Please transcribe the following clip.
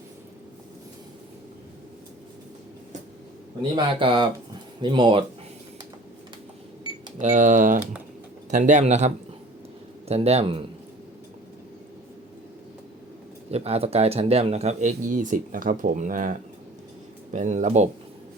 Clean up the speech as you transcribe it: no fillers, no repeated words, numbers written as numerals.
วันนี้มากับรีโมทTandem นะครับ Tandem FrSky Tandem นะครับ X 20นะครับผมนะ เป็นระบบ